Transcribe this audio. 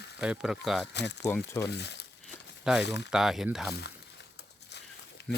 ไปประกาศให้ปวงชน ได้ดวงตาเห็นธรรม